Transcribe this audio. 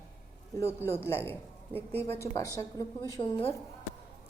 লোদ লোদ লাগে। দেখতেই পাচ্ছ পাট শাকগুলো খুবই সুন্দর।